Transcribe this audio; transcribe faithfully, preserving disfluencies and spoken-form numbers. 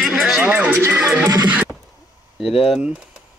Jeden.